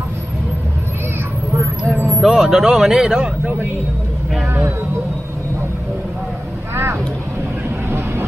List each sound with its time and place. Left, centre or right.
1.9 s vehicle: right
2.2 s speech: centre
6.7 s vehicle: right